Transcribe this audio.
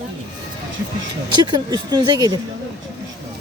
Çıkın, üstünüze gelin.